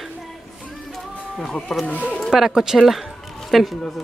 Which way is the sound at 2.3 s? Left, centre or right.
Centre.